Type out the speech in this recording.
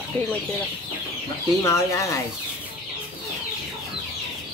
គីមួយទៀត គីមកហើយដែរហើយ។